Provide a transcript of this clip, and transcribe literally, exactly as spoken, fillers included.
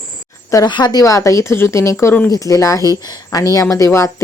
तर हा दिवा आता इथं ज्योतीने करून घेतलेला आहे आणि यामध्ये वात.